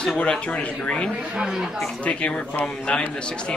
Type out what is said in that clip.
So where that turn is green, it can take anywhere from 9 to 16.